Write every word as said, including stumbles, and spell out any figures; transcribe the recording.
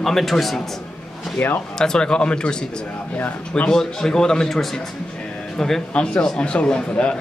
Amantour seats. Yeah. That's what I call Amantour seats. Yeah. We go we go with Amantour seats. Okay. I'm still I'm still room for that.